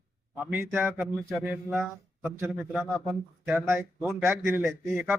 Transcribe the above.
आम्ही त्या कर्मचारी मित्रांना आपण त्यांना एक दोन बॅग दिलेले आहेत. ते एका.